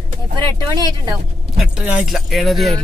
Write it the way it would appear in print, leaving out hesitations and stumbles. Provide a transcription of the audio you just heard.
ഇപ്പൊ ഒരു 8 മണിയായിട്ടുണ്ടാവും. 8 ആയിട്ടില്ല, 7:30 ആയിട്ടില്ല.